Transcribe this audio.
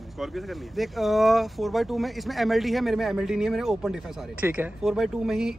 Scorpio से करनी है। देख 4x2 में इसमें MLD है, मेरे में MLD नहीं है, मेरे ओपन डिफ है सारे। ठीक है। 4x2 में ही।